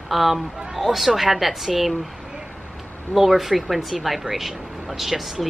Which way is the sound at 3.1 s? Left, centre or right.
Centre.